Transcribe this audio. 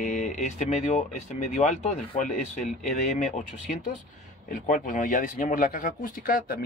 Este medio alto, en el cual es el EDM 800, el cual pues ya diseñamos la caja acústica. También.